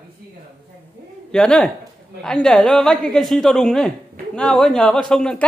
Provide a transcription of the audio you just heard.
Hiển ơi, anh để cho vách cái cây si to đùng này. Nào ơi, nhờ bác sông đang cắt.